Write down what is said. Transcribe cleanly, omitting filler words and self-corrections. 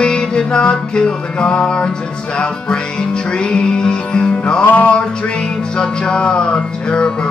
We did not kill the guards in South Braintree, nor dream such a terrible.